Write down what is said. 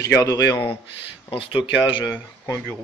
Je garderai en stockage coin bureau.